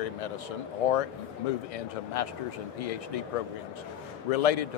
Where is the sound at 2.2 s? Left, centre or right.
Left.